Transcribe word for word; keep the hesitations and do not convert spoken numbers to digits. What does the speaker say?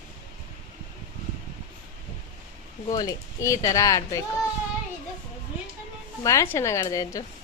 ಗೋಲಿ ಈ ಥರ ಆಡಬೇಕು. ಭಾಳ ಚೆನ್ನಾಗಿ ಆಡಿದೆ ಅಜ್ಜು.